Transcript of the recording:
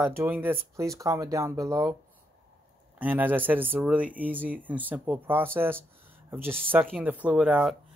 doing this, please comment down below. And as I said, it's a really easy and simple process of just sucking the fluid out.